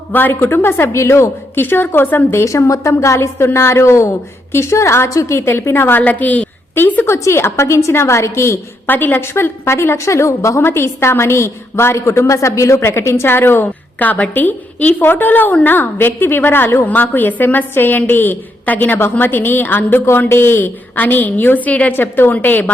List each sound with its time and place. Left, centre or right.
0.1 s a woman's voice: left
1.6 s a woman's voice: left
2.4 s a woman's voice: left
6.0 s a woman's voice: left
7.1 s a woman's voice: left
8.9 s a woman's voice: left
9.2 s a woman's voice: left
10.6 s a woman's voice: left
14.0 s a woman's voice: left
21.9 s a woman's voice: left